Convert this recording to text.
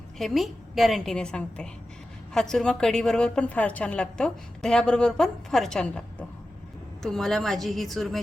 हे मी गॅरंटीने सांगते. हा चुरमा कढीबरोबर पण फार छान लागतो, दह्याबरोबर पण फार छान लागतो. तुम्हाला माझी ही चुरम्याची